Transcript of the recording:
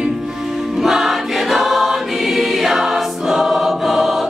Македонија слободна.